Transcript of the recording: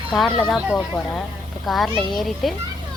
காரில் தான் போக போகிறேன். இப்போ காரில் ஏறிட்டு.